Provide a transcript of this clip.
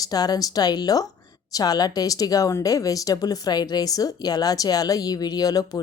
Restaurant స్టైల్లో చాలా టేస్టీగా ఉండే vegetable fried rice ఎలా చేయాలో ఈ వీడియోలో.